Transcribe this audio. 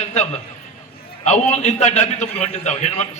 ಇರ್ತಾವಲ್ಲ, ಅವು ಇಂಥ ಡಬ್ಬಿ ತುಂಬ ಹೊಂಟಿರ್ತಾವ ಹೆಣ್ಮಕ್ಳು.